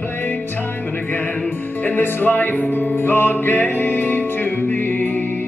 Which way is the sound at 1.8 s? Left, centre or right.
Left.